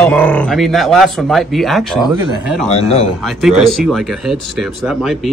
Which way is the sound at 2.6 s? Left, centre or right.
Centre.